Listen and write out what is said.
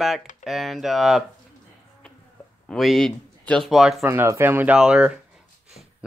Back, and we just walked from the Family Dollar.